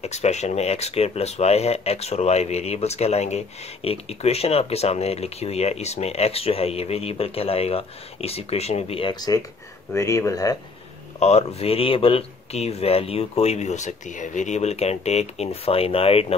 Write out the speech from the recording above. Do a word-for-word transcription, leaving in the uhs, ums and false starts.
Expression में x square plus Y है, x और वाई वेरिएबल्स कहलाएंगे। एक इक्वेशन आपके सामने लिखी हुई है, इसमें एक्स जो है ये वेरिएबल कहलाएगा। इस इक्वेशन में भी एक्स एक वेरिएबल है और वेरिएबल की वैल्यू कोई भी हो सकती है। Variable can take infinite.